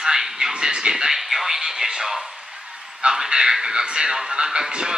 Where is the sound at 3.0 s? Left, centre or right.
Right.